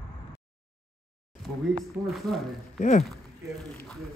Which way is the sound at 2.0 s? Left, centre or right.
Centre.